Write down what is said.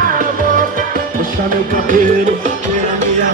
Puxa meu cabelo, cheira minha.